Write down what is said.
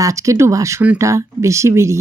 আজকে একটু বাসনটা বেশি বেরিয়ে।